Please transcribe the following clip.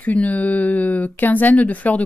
Une quinzaine de fleurs de